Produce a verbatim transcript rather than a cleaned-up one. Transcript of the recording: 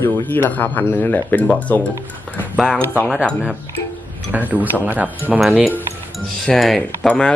อยู่ที่ราคาพันหนึ่งนั่นแหละเป็นเบาะทรง บางสองระดับนะครับ อ่ะดูสองระดับประมาณนี้ ใช่ ต่อมา